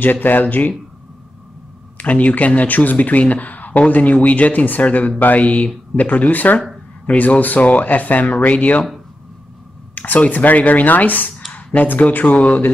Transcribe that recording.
WidgetLG, and you can choose between all the new widgets inserted by the producer. There is also FM radio, so it's very, very nice. Let's go through the